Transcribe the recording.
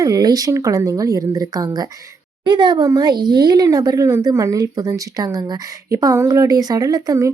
Relation குழந்தைகள் இருந்திருக்காங்க. பரிதாபமாக 7 நபர்கள் வந்து மண்ணில் புதைஞ்சிட்டாங்கங்க. இப்போ அவங்களுடைய சடலத்தை.